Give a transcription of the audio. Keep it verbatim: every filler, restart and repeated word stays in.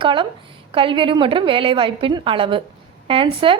காலம், கல்வியறிவு மற்றும் வேலைவாய்ப்பின் அளவு. ஆன்சர்.